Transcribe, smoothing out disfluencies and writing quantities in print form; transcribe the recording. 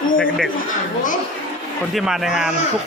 เด็กๆ คนที่มาในงานทุก